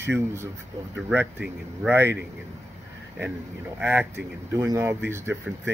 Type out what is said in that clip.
Shoes of directing and writing and acting and doing all these different things.